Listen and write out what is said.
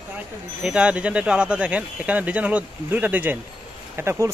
এটা ডিজাইনটা একটু আলাদা দেখেন, এখানে ডিজাইন হলো দুইটা ডিজাইন, একটা ফুল।